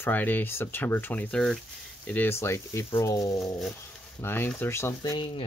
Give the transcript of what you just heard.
Friday, September 23rd. It is like April 9th or something.